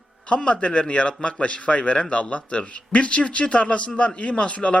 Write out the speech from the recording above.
Ham maddelerini yaratmakla şifayı veren de Allah'tır. Bir çiftçi tarlasından iyi mahsul alabilir.